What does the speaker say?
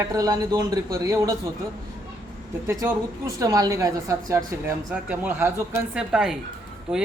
Lateral आणि दोन dripper एवढंच होतं, तर त्याच्यावर उत्कृष्ट माल निघायचा 700-800 ग्रॅमचा. त्यामुळे हा जो कन्सेप्ट आहे तो.